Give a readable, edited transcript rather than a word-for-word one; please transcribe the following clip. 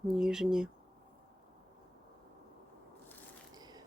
Ніжні.